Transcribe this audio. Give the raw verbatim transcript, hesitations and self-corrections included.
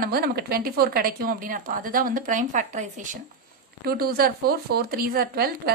பண்ணும்போது நமக்கு twenty four கிடைக்கும் அப்படின்னு அர்த்தம். அதுதான் வந்து prime factorization. Two twos are four, four threes are twelve, twelve.